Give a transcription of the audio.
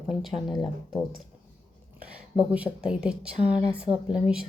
पण छान लागतोच. बघू शकता इथे छान असं आपलं मिश्रण.